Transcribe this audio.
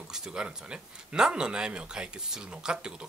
おく必要があるんですよね。何の悩みを解決するのかってことを。